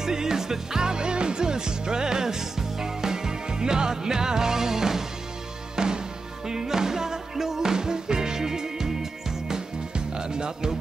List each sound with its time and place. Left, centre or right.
0.0 s music: centre
9.9 s music: right